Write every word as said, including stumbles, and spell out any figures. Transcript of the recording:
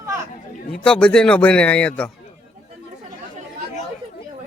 ઈ તો બધે નો બને અહીંયા તો.